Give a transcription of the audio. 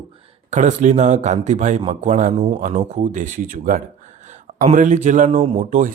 ખડસલીના કાંતિભાઈ મકવાણાનું અનોખું દેશી જુગાડ. અમરેલી જિલ્લાનો મોટો.